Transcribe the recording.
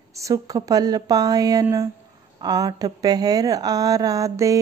सुख फल पायन आठ पहर आराधे।